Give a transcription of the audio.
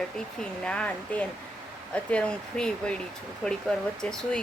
Tiffin ને આ ને તે. અત્યારે હું ફ્રી પડી છું, થોડીક વાર વચ્ચે સૂઈ.